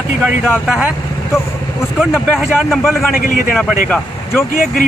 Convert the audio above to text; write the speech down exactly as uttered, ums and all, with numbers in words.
की गाड़ी डालता है तो उसको नब्बे हज़ार नंबर लगाने के लिए देना पड़ेगा, जो कि एक गरीब।